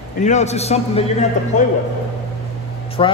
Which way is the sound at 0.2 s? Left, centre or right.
Centre.